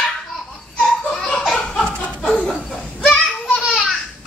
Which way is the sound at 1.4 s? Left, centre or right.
Centre.